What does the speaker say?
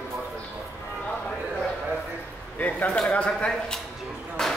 एक टांका लगा सकता है?